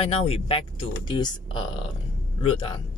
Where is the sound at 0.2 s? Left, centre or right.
Centre.